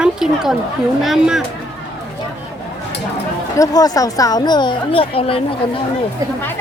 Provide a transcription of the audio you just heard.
ำกินก่อน หิวน้ำมาก เดี๋ยวผ่อสาวๆ เน่อ เลือกเอาเลยเน่อ คนเฒ่าเน่อ